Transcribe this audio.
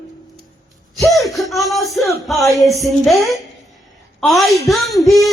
Türk anası payesinde aydın bir.